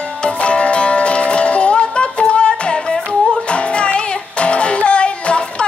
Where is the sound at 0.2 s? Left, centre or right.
Left.